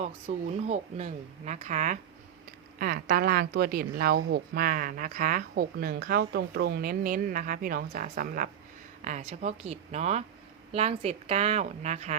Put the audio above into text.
อก 061 นะคะ ตารางตัวเด่นเรา 6 มานะคะ 61 เข้าตรงๆ เน้นๆ นะคะ พี่น้องจ๋าสำหรับ เฉพาะกิจเนาะล่าง 79 นะคะ